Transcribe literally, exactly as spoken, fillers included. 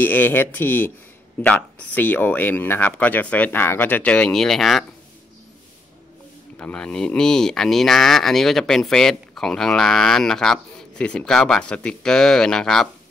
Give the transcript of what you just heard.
A H T com นะครับ ก็จะ search หาก็จะเจออย่างนี้เลยฮะ ประมาณนี้นี่อันนี้นะ อันนี้ก็จะเป็นเฟซของทางร้านนะครับ สี่สิบเก้า บาทสติกเกอร์นะครับ